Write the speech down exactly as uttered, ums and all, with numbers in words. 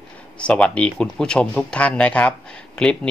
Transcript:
สวัสดีคุณผู้ชมทุกท่านนะครับ คลิป